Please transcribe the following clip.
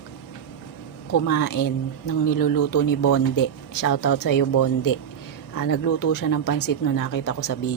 Kumain ng niluluto ni Bonde. Shoutout sa iyo, Bonde. Nagluto siya ng pansit no nakita ko sa video.